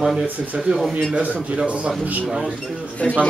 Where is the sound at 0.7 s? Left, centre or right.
Right.